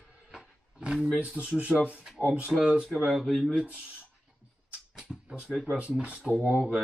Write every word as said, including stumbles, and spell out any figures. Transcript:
I det mindste synes jeg, at omslaget skal være rimeligt. Der skal ikke være sådan store.